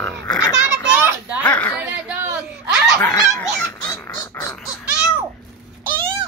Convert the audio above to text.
I got a bear. I got a dog. Ow! Ew!